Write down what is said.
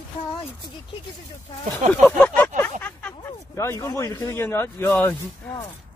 좋다. 이쁘게 캐기도 좋다. 야, 이건 뭐 이렇게 생겼냐? 야, 어.